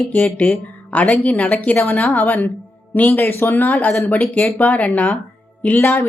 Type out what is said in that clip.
கேட்டு அடங்கி நடக்கிறவனா அவன்? நீங்கள் சொன்னால் அதன்படி கேட்பார் அண்ணா.